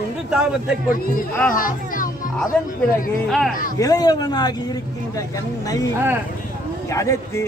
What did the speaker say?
என்று சாபத்தை கொடுத்து அதன் பிறகு இளையவனாகி இருக்கின்ற என்னை அழைத்து.